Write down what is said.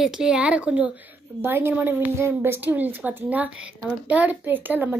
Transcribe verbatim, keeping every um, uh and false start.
பிளேஸ்லேயே யாரை கொஞ்சம் பயங்கரமான villain, best villains பார்த்தீங்கன்னா நம்ம தேர்ட் பிளேஸில் நம்ம.